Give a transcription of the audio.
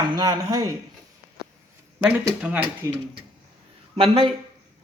งงานให้ magnetic ทำงานอีกทีหนึง มันไม่